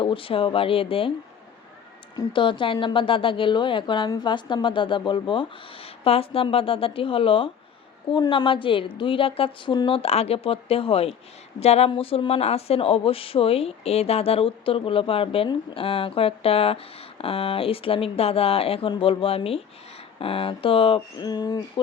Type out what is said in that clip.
উৎসাহ বাড়িয়ে দেয়। তো 4 নাম্বার দাদা গেল, এখন আমি 5 নাম্বার দাদা বলবো। 5 নাম্বার দাদাটি হলো, কোন নামাজের 2 রাকাত সুন্নত আগে পড়তে হয়? যারা মুসলমান আছেন অবশ্যই এই দাদার উত্তরগুলো পারবেন। কয়েকটা ইসলামিক দাদা এখন বলবো আমি। তো।